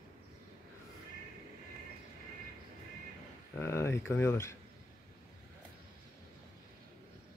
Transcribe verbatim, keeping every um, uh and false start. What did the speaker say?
Ha, yıkanıyorlar.